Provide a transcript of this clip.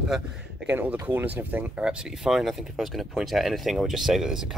Again, all the corners and everything are absolutely fine. I think if I was going to point out anything, I would just say that there's a